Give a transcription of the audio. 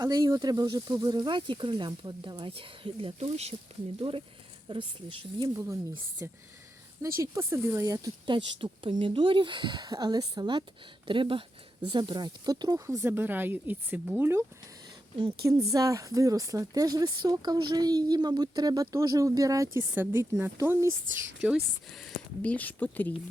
Але його треба вже повиривати і кролям пооддавати, для того, щоб помідори росли, щоб їм було місце. Значить, посадила я тут 5 штук помідорів, але салат треба забрати. Потроху забираю і цибулю. Кінза виросла теж висока, вже її, мабуть, треба теж убирати і садити натомість щось більш потрібне.